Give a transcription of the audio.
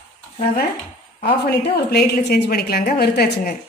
ரவை ஆஃப் பண்ணிவிட்டு ஒரு பிளேட்டில் சேஞ்ச் பண்ணிக்கலாங்க. வறுத்தாச்சுங்க.